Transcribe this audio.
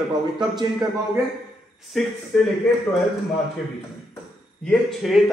कर पाओगे। कब चेंज कर पाओगे? 6 से लेके 12 मार्च के बीच में। ये 6।